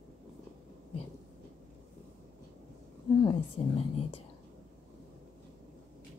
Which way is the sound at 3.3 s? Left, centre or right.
Left.